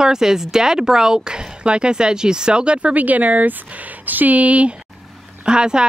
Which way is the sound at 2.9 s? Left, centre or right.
Right.